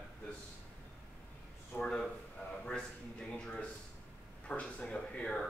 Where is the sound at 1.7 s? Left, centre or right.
Centre.